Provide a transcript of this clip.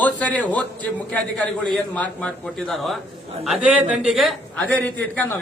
ಹೋದ್ ಸರಿ ಹೋದ್ ಮುಖ್ಯಾಧಿಕಾರಿಗಳು ಏನ್ ಮಾರ್ಕ್ ಮಾಡಿ ಕೊಟ್ಟಿದಾರೋ ಅದೇ ದಂಡಿಗೆ ಅದೇ ರೀತಿ ಇಟ್ಕೊಂಡು ನಾವು.